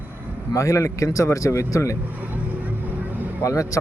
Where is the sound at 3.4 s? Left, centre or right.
Left.